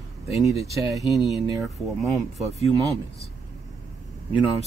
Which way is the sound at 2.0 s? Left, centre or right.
Centre.